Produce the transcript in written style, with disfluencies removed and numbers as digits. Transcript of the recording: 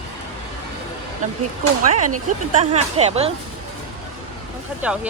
น้ำพริกกุ้งไว้อันนี้คือเป็นตาหักแถเบิ้ง มันเขาเจ้าเฮ็ด